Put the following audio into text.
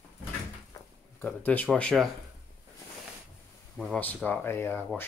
We've got the dishwasher. We've also got a washer.